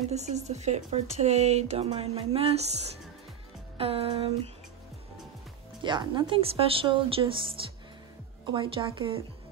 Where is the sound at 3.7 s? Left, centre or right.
Centre.